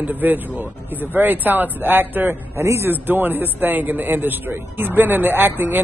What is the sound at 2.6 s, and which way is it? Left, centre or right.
Speech, right.